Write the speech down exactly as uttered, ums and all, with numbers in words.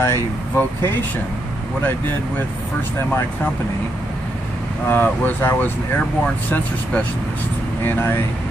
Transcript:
My vocation, what I did with First M I Company, uh, was I was an airborne sensor specialist, and I